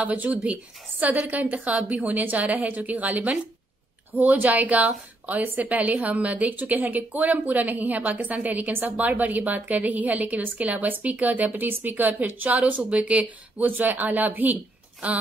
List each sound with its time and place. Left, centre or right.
0.0 s a woman's voice: right